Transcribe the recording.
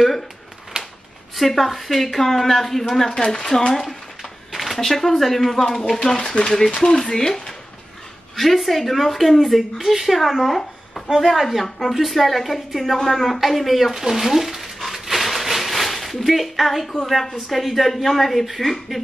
C'est parfait, quand on arrive, on n'a pas le temps. À chaque fois, vous allez me voir en gros plan parce que je vais poser. J'essaye de m'organiser différemment. On verra bien. En plus, là, la qualité, normalement, elle est meilleure pour vous. Des haricots verts, parce qu'à Lidl, il n'y en avait plus. Des